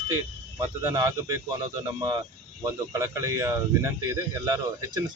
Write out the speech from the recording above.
ಮತದಾನ ಆಗಬೇಕು ಅನ್ನೋದು ನಮ್ಮ ಒಂದು ಕಳಕಳಿಯ ವಿನಂತಿ ಇದೆ. ಎಲ್ಲರೂ ಹೆಚ್ಚಿನ.